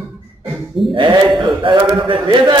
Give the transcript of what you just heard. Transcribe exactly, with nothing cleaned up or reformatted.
É, tá jogando defesa?